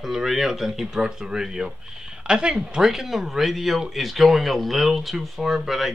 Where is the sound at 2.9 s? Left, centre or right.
Centre.